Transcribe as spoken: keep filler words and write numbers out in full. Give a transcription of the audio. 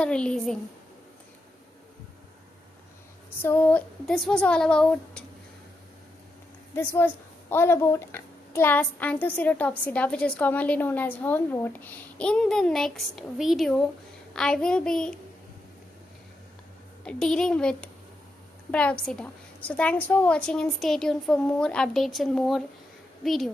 Releasing. So this was all about this was all about class Anthocerotopsida, which is commonly known as hornwort. In the next video, I will be dealing with Bryopsida. So thanks for watching and stay tuned for more updates and more videos.